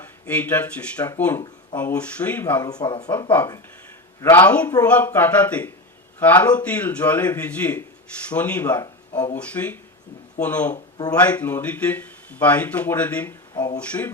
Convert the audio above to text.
এইটার চেষ্টা করুন, অবশ্যই ভালো ফলাফল পাবেন। রাহুর প্রভাব কাটাতে কালো তিল জলে ভিজিয়ে শনিবার অবশ্যই কোনো প্রবাহিত নদীতে বাহিত করে দিন, অবশ্যই।